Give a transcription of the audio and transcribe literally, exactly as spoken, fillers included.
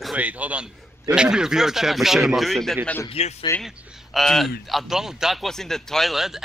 Wait, hold on. There should be a V R chat First time I saw him machinima. doing that Metal Gear thing, uh, Dude. uh, Donald Duck was in the toilet.